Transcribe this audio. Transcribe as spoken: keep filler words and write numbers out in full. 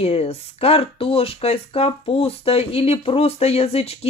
С картошкой, с капустой или просто язычки.